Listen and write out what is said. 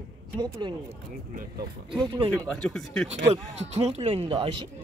구멍 뚫려 있는 거. 구멍 뚫려 있다고. 구멍 뚫려 있는 거. 맞아보세요. 구멍 뚫려 있는데 아저씨?